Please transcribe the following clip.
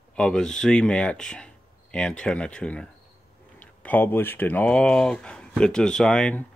of a ZMatch antenna tuner, published in all the design.